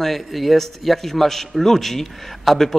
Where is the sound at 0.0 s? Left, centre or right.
Centre.